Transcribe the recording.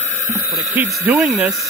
But it keeps doing this.